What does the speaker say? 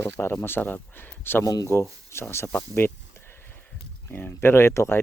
Para masarap sa munggo, saka sa pakbet. Ayan. Pero ito kahit